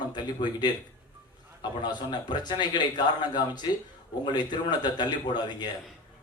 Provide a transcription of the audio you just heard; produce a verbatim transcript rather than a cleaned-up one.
தள்ளி போய்கிட்டே இருக்கு. அப்போ நான் சொன்னேன், பிரச்சனைகளை காரணம் காமிச்சு உங்களுடைய திருமணத்தை தள்ளி போடாதீங்க.